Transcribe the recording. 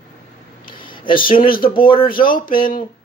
As soon as the borders open,